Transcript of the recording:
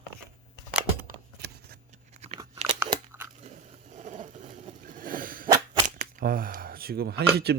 아, 지금 1시쯤.